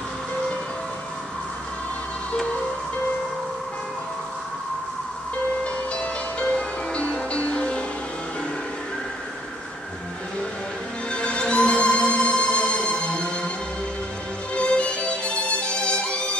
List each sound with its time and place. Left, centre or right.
5.6 s music: left
11.1 s music: left
14.5 s music: left